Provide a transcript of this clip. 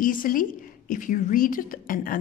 Easily if you read it and